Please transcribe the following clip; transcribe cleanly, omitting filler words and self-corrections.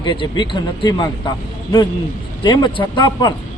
છે, ભીખ નથી માંગતા. તેમ છતાં પણ.